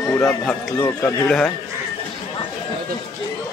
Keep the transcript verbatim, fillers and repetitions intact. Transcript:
पूरा भक्त लोग का भीड़ है।